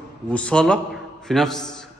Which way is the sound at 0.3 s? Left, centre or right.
Centre.